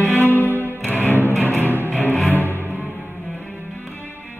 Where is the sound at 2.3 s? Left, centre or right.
Right.